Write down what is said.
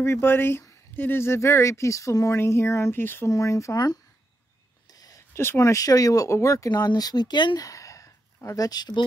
Everybody. It is a very peaceful morning here on Peaceful Morning Farm. Just want to show you what we're working on this weekend. Our vegetable.